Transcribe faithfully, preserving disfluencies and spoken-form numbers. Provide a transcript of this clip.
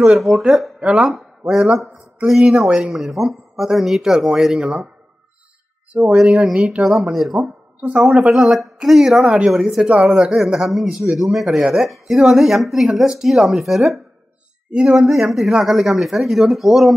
Wire போட்டு எல்லாம் ஒயர்லாம் க்ளீனாக ஒயரிங் பண்ணியிருக்கோம். பார்த்தா நீட்டாக இருக்கும் ஒயரிங்கெல்லாம். ஸோ ஒயரிங்லாம் நீட்டாக தான் பண்ணியிருக்கோம். ஸோ சவுண்ட் எஃபெக்ட்லாம் நல்லா கிளியரான ஆடியோ வரைக்கும் செட்டில் ஆனதாக எந்த ஹம்மிங் இஷ்யூ எதுவுமே கிடையாது. இது வந்து M three hundred steel amplifier. இது வந்து M three hundred acrylic amplifier. இது வந்து ஃபோர் ஓம்.